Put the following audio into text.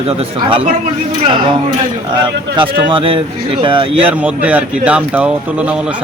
যথেষ্ট ভালো এবং কাস্টমারের এটা ইয়ার মধ্যে আর কি দামটাও তুলনামূলক।